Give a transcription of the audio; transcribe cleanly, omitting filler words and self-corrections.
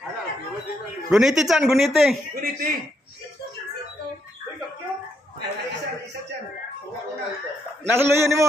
Guniti chan, guniti. Guniti. Nasa luyo nimo.